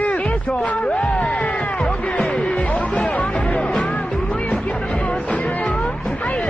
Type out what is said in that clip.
Is correct! Okay. Okay, uy, ang cute ng costume. Ay,